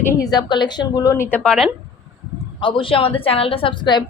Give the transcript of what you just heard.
হিজাব কালেকশনগুলো নিতে পারেন। অবশ্যই আমাদের চ্যানেলটা সাবস্ক্রাইব।